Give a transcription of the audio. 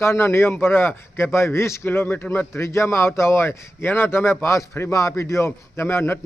સરકારના નિયમ પર કે ભાઈ 20 કિલોમીટરમાં ત્રિજ્યામાં આવતા હોય એના તમે પાસ ફ્રીમાં આપી દો. તમે.